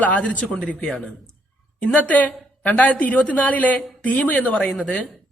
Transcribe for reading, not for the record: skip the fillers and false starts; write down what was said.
ആചരിച്ചു കൊണ്ടിരിക്കുകയാണ്. ഇന്നത്തെ 2024 തീം എന്ന് പറയുന്നത്